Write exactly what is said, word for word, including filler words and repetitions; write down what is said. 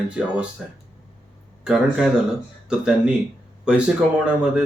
यांची अवस्था आहे. कारण काय झालं तर त्यांनी पैसे कमवण्यामध्ये.